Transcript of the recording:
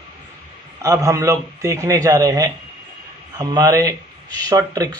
अब हम लोग देखने जा रहे हैं हमारे शॉर्ट ट्रिक्स।